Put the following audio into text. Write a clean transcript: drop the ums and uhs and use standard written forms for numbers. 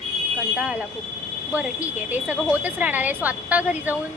कंटाळा आला खूप. बरं ठीक आहे, ते सगळं होतच राहणार आहे. सो आत्ता घरी जाऊन.